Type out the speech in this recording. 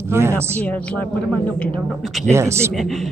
Going up here, it's like, what am I looking? I'm not looking at anything.